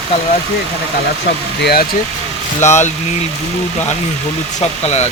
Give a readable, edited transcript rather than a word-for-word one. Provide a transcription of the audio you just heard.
Colour আছে এখানে, colour সব দেওয়া আছে, লাল, নীল, ব্লু, রানি, হলুদ সব কালার আছে।